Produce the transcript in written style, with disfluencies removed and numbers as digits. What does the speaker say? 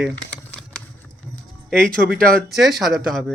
এই ছবিটা হচ্ছে সাজাতে হবে।